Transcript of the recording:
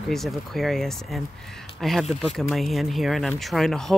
Degrees of Aquarius, and I have the book in my hand here, and I'm trying to hold.